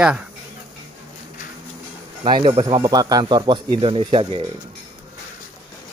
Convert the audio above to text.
Ya. Nah, ini bersama Bapak Kantor Pos Indonesia, geng.